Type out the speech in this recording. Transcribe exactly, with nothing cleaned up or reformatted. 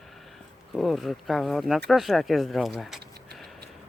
Kurka wodna, proszę, jakie zdrowe.